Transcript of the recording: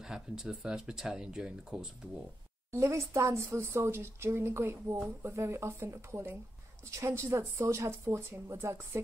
Happened to the 1st Battalion during the course of the war. Living standards for the soldiers during the Great War were very often appalling. The trenches that the soldier had fought in were dug 6